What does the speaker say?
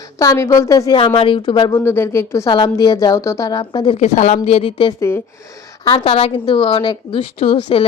তো আমি বলতেছি আমার ইউটিউবার বন্ধুদেরকে একটু সালাম দিয়ে যাও, তো তারা আপনাদেরকে সালাম দিয়ে দিতেছে। আর তারা কিন্তু অনেক দুষ্টু ছেলে।